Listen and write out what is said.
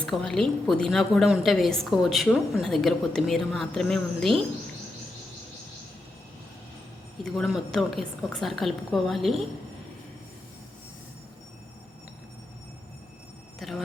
వేసుకోవాలి. పుదీనా కూడా ఉంటే వేసుకోవచ్చు, నా దగ్గర కొత్తిమీర మాత్రమే ఉంది. ఇది కూడా మొత్తం ఒకసారి కలుపుకోవాలి. తర్వాత.